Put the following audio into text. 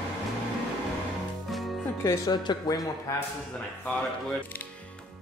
Okay, so that took way more passes than I thought it would.